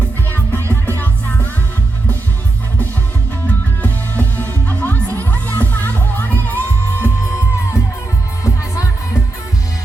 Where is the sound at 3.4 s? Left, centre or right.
Left.